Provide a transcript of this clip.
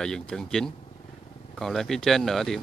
Dừng chân chính. Còn lên phía trên nữa thì.